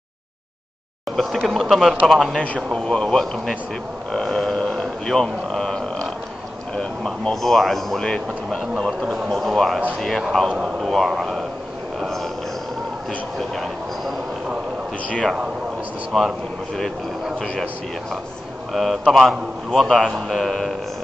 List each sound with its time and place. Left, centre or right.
1.1 s a man's voice: centre
2.3 s a man's voice: centre
2.7 s speech: centre
4.1 s a sound: centre
6.7 s a man's voice: centre
10.5 s a man's voice: centre
13.6 s speech: centre
16.1 s a man's voice: centre
18.7 s a man's voice: centre